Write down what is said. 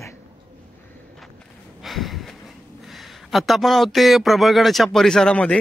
आता आपण आहोत ते प्रबळगडाच्या परिसरामध्ये.